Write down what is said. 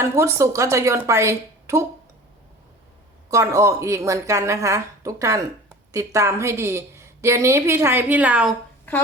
นทร์พุธศุกร์ก็จะโยนไปทุก ก่อนออกอีกเหมือนกันนะคะ ทุกท่านติดตามให้ดี เดี๋ยวนี้พี่ไทยพี่ลาว